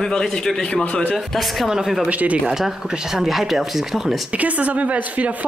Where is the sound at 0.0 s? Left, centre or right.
Centre.